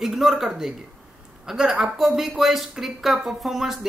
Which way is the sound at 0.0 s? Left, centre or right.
Centre.